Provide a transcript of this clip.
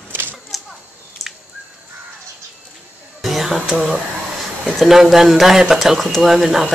यहाँ तो इतना गंदा है पत्थलखुदवा में ना।